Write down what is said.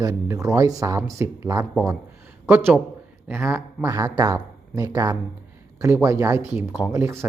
เงิน 130 ล้านปอนด์ก็จบนะฮะมหากาพย์ในการเขาเรียกว่าย้ายทีมของอเล็กซ